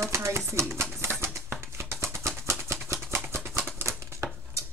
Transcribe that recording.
Pisces.